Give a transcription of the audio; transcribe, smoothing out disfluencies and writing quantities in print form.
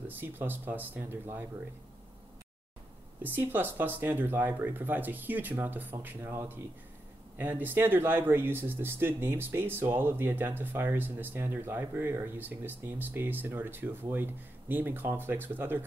The C++ Standard Library. The C++ Standard Library provides a huge amount of functionality, and the standard library uses the std namespace, so all of the identifiers in the standard library are using this namespace in order to avoid naming conflicts with other